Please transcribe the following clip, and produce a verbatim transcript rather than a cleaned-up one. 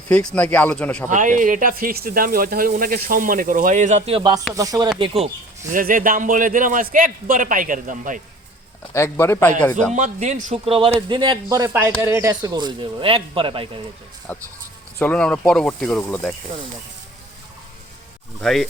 Fix নাকি আলোচনা সাপেক্ষে? ভাই এটা ফিক্সড দামই, হয়তো হয় ওনাকে সম্মানে করো ভাই। এই জাতীয় বাচ্চা দর্শকরা দেখুক যে যে দাম বলে দিলাম আজকে একবারে পাইকারি দাম ভাই। একবারে পাইকারি দাম। জুম্মার দিন শুক্রবারের দিন একবারে পাইকারি রেটে আজকে গরু দেবো, একবারে পাইকারি রেটে। আচ্ছা, চলুন আমরা পরবর্তী গরুগুলো দেখাই। চলুন দেখেন। ভাই।